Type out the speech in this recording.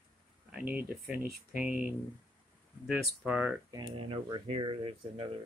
I need to finish painting this part, and then over here there's another